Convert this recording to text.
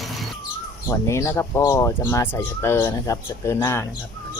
วันนี้นะครับก็จะมาใส่สเตอร์นะครับสเตอร์หน้านะครับ